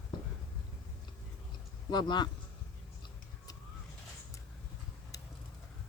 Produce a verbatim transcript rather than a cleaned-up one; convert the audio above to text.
อร่อยมาก